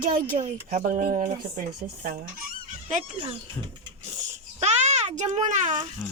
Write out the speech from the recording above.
Joy Joy. Habang nanganganak si Princess, tanga. Wait lang. Pa! Diyan muna.